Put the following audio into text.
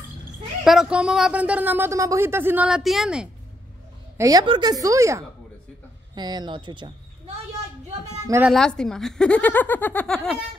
Sí. Pero ¿cómo va a aprender una moto más bajita si no la tiene? Ella porque es suya. La pobrecita. No, chucha. No, yo me da lástima. No, me dan